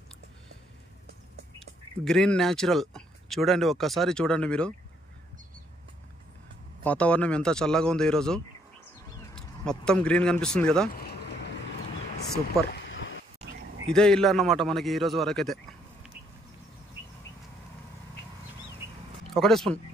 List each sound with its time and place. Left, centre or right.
1.6 s speech: centre
6.8 s a man's voice: centre
12.7 s a sound: left
13.9 s a man's voice: centre
19.3 s a man's voice: centre